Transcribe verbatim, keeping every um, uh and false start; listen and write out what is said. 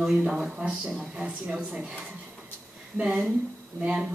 Million dollar question, I guess. You know, it's like men, manhood.